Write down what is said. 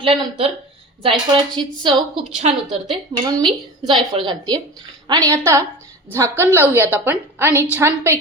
घातल्यानंतर जायफळाची चव खूप छान उतरते, म्हणून मी जायफळ घालते. आणि आता झाकण लावूयात आपण आणि छानपैकी.